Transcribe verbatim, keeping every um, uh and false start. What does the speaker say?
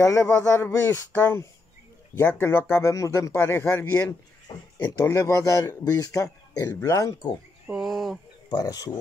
Ya le va a dar vista, ya que lo acabemos de emparejar bien, entonces le va a dar vista el blanco Oh. para su.